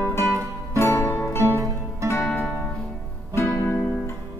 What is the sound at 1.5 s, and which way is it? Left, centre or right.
Music, right.